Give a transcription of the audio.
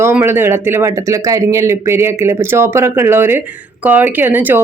നമ്മൾ നീളത്തിലും വട്ടത്തിലൊക്കെ അരിഞ്ഞല്ലേ ഉപ്പേരിയാക്കില്ല. ഇപ്പോൾ ചോപ്പറൊക്കെ ഉള്ളവർ കോവയ്ക്കൊന്നും.